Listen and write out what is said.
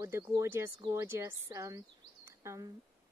The gorgeous, gorgeous.